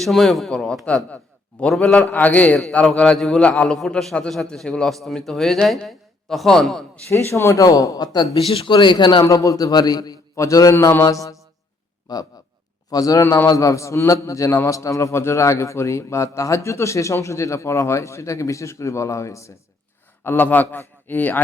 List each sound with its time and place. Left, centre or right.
0.0 s a man's voice: centre
1.1 s a sound: centre
2.1 s a man's voice: left; by 6.8 s centre
7.1 s speech: left
7.6 s a man's voice: left
9.2 s a man's voice: left
10.3 s a man's voice: left
12.1 s a man's voice: left
12.9 s a man's voice: left
20.2 s a man's voice: left